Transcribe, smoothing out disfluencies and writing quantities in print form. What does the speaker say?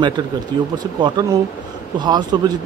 Matter करती है। ऊपर से कॉटन हो तो ख़ास तौर पर जितनी।